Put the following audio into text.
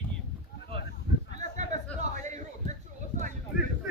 Біля тебе справа, я игрок. Для чого? Останній.